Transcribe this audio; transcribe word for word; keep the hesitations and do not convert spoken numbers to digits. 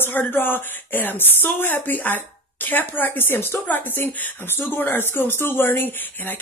Hard to draw, and I'm so happy I kept practicing. I'm still practicing. I'm still going to art school. I'm still learning, and I